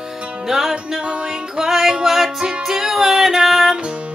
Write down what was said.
Not knowing quite what to do, and I'm